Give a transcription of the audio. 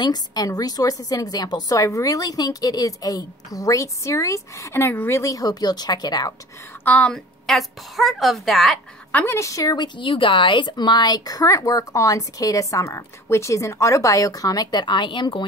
Links and resources and examples. So I really think it is a great series, and I really hope you'll check it out. As part of that, I'm going to share with you guys my current work on Cicada Summer, which is an autobio comic that I am going